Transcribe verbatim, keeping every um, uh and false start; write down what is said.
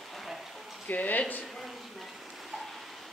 Okay. Good.